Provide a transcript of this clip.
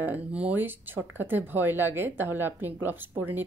মরিচ ছটকাতে ভয় লাগে তাহলে আপনি গ্লোভস পরে নিতে।